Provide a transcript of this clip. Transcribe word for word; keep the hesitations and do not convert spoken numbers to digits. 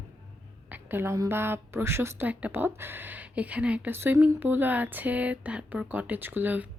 একটা লম্বা প্রশস্ত একটা পথ। এখানে একটা সুইমিং পুলও আছে, তারপর কটেজগুলো।